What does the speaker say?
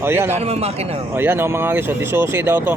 Ayan oh. Naman makina. Ayan oh mga guys, oh, disusi daw to.